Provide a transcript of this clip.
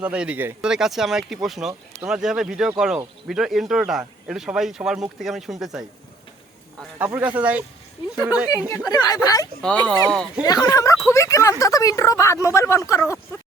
দাদা এদিকে। তোদের কাছে আমার একটি প্রশ্ন, তোমরা যেভাবে ভিডিও করো, ভিডিওর ইন্ট্রোটা একটু সবাই সবার মুখ থেকে আমি শুনতে চাই। আপুর কাছে যাই শুরুতে। এখন আমরা খুবই ক্লান্ত, তুমি ইন্ট্রো বাদ, মোবাইল বন্ধ করো।